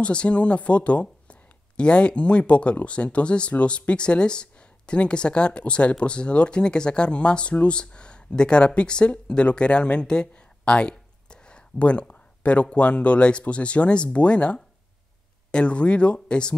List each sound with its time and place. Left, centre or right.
0.0 s speech: left